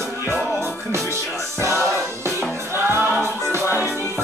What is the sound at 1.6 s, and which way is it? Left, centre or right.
Music, right.